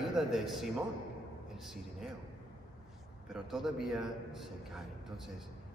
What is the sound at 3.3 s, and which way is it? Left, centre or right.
A man's voice, centre.